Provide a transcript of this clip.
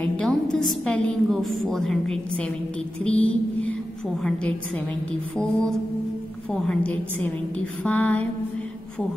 Write down the spelling of 473, 474, 475, 4.